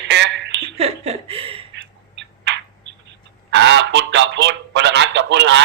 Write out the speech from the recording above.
พุธกับพุธ พฤหัสกับพฤหั